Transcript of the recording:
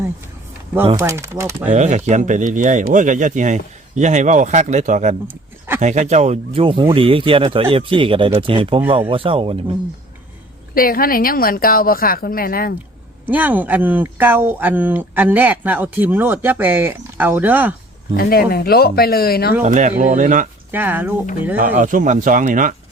เว้าไปเว้าไป เออก็เขียนไปเรื่อยๆโอ้ยก็อย่าให้เว้าคักเลยต่อกัน ให้เขาเจ้าอยู่หูดีอีกเที่ยนะต่อ FC ก็ได้เราสิให้ผมเว้าบ่เศร้าวันนี้ เลขข้างในยังเหมือนเก่าบ่ค่ะ คุณแม่นั่ง ยังอันเก่าอันแรกนะเอาทิมโลดอย่าไปเอาเด้อ อันแรกเนี่ยโละไปเลยเนาะ อันแรกโลเลยเนาะ จ้าโลไปเลย เอาซุ่มอันสองนี่เนาะ